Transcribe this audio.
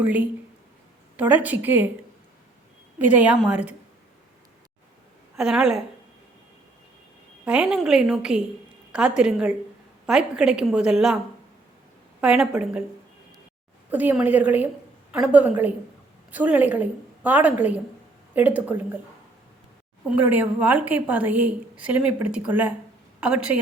புள்ளி தொடர்ச்சிக்கு விதையாக மாறுது. அதனால் பயணங்களை நோக்கி காத்திருங்கள். வாய்ப்பு கிடைக்கும் போதெல்லாம் பயணப்படுங்கள். புதிய மனிதர்களையும் அனுபவங்களையும் சூழ்நிலைகளையும் பாடங்களையும் எடுத்துக்கொள்ளுங்கள். உங்களுடைய வாழ்க்கை பாதையை செழுமைப்படுத்திக் கொள்ள அவற்றை.